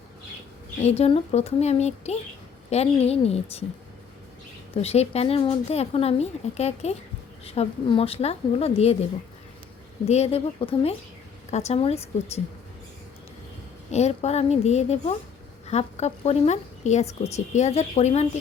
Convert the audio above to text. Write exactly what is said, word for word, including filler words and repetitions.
এই জন্য প্রথমে আমি একটি প্যান নিয়ে নিয়েছি। তো সেই প্যানের মধ্যে এখন আমি একে একে সব মশলাগুলো দিয়ে দেব। দিয়ে দেব প্রথমে কাঁচামরিচ কুচি, এরপর আমি দিয়ে দেব হাফ কাপ পরিমাণ পেঁয়াজ কুচি। পেঁয়াজের পরিমাণটি।